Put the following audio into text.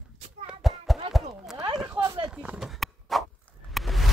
نکن. دای خورده.